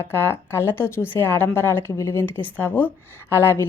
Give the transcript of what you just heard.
కళ్ళతో చూసే ఆడంబరాలకి విలువెందుకు ఇస్తావు? అలా.